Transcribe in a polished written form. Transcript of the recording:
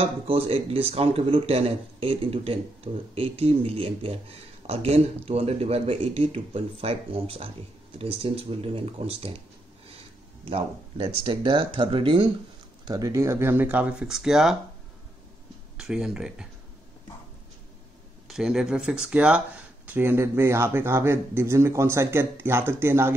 Because एक least count का value 10 है, 8 into 10 तो 80 milli ampere. Again 200 divide by 80, 2.5 ohms आ गई। Resistance will remain constant. Now let's take the third reading. Third reading अभी हमने कहाँ पे फिक्स किया? 300 पे फिक्स किया। 300 में यहाँ पे कहाँ पे डिवीजन में कौन साइड किया, यहाँ तक 10 आ गया।